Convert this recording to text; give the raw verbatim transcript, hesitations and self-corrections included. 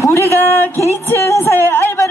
우리가 게이츠 회사의 알바를